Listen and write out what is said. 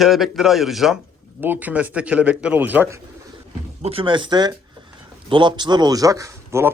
Kelebekleri ayıracağım. Bu kümeste kelebekler olacak. Bu kümeste dolapçılar olacak.